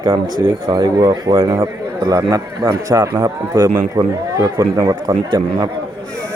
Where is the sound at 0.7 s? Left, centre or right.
Right.